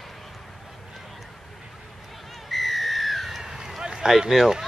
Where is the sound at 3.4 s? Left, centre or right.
Centre.